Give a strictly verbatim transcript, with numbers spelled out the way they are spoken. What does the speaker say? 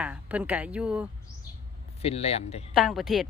เพิ่นก็อยู่ ฟินแลนด์เด้ ต่างประเทศ